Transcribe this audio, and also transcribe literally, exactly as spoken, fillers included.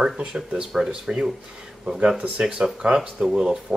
Partnership, this spread is for you. We've got the Six of Cups, the Wheel of Fortune.